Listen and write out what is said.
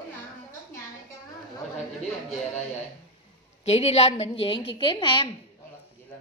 Ủa sao chị biết em về đây vậy? Chị đi lên bệnh viện chị kiếm em.